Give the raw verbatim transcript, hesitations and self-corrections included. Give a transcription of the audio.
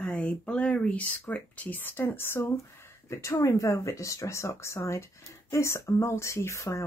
A blurry scripty stencil, Victorian Velvet Distress Oxide, this multi-flower.